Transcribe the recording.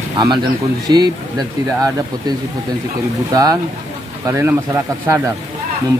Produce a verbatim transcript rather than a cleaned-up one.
Aman dan kondusif dan tidak ada potensi-potensi keributan karena masyarakat sadar.